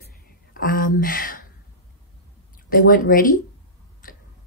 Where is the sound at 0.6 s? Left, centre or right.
Left.